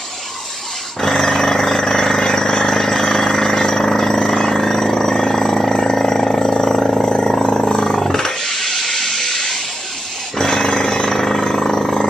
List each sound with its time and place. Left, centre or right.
1.0 s vehicle: centre
8.0 s a sound: centre
10.3 s jackhammer: left